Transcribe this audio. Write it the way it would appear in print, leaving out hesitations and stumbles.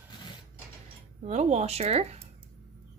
A little washer.